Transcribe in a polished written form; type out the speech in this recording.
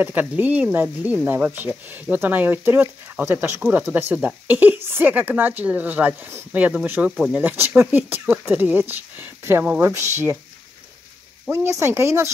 Такая длинная, длинная вообще. И вот она ее трет, а вот эта шкура туда-сюда. И все как начали ржать. Ну, я думаю, что вы поняли, о чем идет речь. Прямо вообще. Ой, не, Санька, ей надо.